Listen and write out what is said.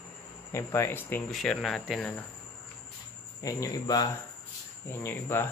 Yung fire extinguisher natin, ano. Yan yung iba. Yan yung iba.